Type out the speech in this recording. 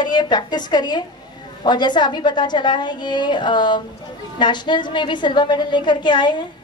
करिए, प्रैक्टिस करिए। और जैसा अभी पता चला है, ये नेशनल्स में भी सिल्वर मेडल लेकर के आए हैं।